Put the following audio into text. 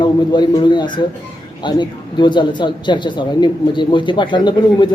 उमेदवारी मिळू नये असं अनेक दिवस झालं चर्चा चालू आहे आणि म्हणजे मोहिते पाटलांना पण उमेदवारी.